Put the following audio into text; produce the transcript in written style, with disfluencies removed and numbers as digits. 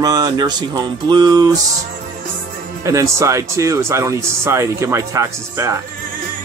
Nursing Home Blues. And then side two is I Don't Need Society, Give My Taxes Back.